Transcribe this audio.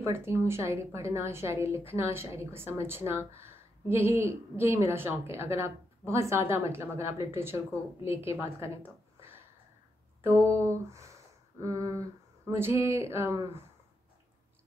पढ़ती हूँ, शायरी पढ़ना, शायरी लिखना, शायरी को समझना, यही मेरा शौक़ है। अगर आप बहुत ज़्यादा मतलब अगर आप लिटरेचर को लेके बात करें तो मुझे।